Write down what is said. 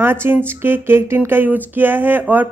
5 inch के cake tin का use किया है और